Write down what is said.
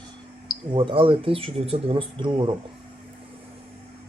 От, але 1992 року.